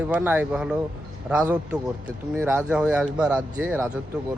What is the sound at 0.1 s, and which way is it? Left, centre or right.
A man's voice, centre.